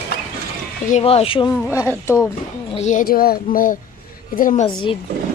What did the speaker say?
ये वॉशरूम है, तो ये जो है इधर मस्जिद।